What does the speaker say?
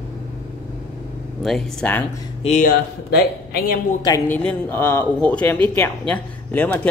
Đây, sáng thì đấy, anh em mua cành thì nên ủng hộ cho em ít kẹo nhé. Nếu mà thiện.